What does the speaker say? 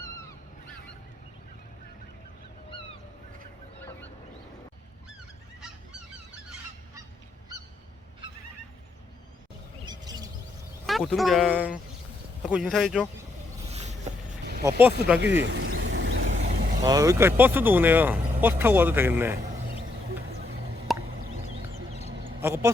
하고 등장. 하고 인사해줘. 아, 버스다, 그지? 아, 여기까지 버스도 오네요. 버스 타고 와도 되겠네. 하고 버스.